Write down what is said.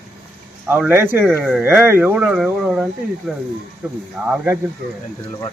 ఆవిడ లేచి ఏ ఎవడోడు ఎవడోడు అంటే ఇట్లా నాలుగజ్జలకి.